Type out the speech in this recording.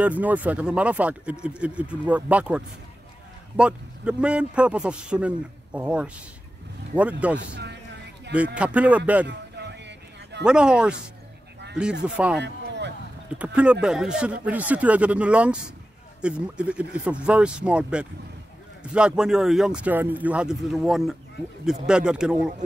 There's no effect. As a matter of fact, it would work backwards. But the main purpose of swimming a horse, what it does, the capillary bed, when a horse leaves the farm, the capillary bed, which is situated in the lungs, it's a very small bed. It's like when you're a youngster and you have this little one, this bed that can hold